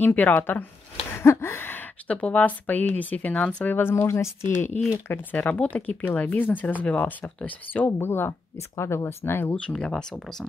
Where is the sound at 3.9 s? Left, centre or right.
Left.